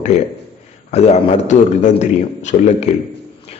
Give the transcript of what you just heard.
அது மருத்துவருக்கு தான் தெரியும். சொல்ல கேள்வி.